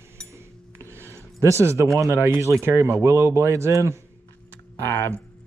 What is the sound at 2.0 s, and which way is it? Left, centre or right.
A man's voice, right.